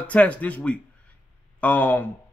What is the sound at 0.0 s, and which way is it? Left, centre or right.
A man's voice, left.